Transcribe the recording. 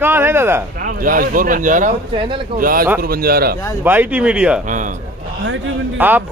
कहाँ है दादा? Jajpur Banjara. Jajpur Banjara. YT media. हाँ। आप।